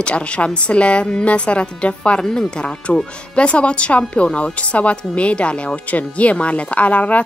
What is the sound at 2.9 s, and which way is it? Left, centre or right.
A woman's voice, left.